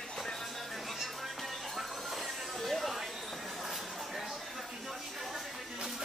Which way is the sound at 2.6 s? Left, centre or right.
Centre.